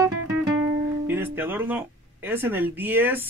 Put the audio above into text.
Viene este adorno. Es en el 10.